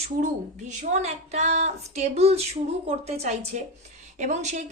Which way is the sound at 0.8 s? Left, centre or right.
Right.